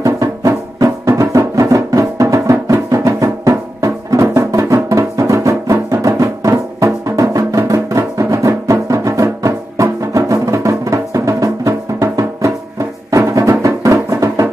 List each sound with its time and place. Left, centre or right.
0.0 s music: right